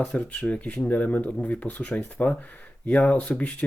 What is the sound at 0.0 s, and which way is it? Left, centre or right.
Speech, centre.